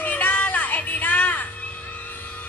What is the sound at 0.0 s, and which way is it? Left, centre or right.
Music, left.